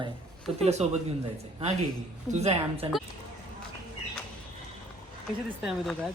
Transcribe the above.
तो तिला सोबत घेऊन जायचंय. हा, घे घे, तुझा आहे, आमचा नाही. कसे दिसतंय आम्ही दोघं?